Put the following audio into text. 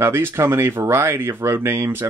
Now these come in a variety of road names, and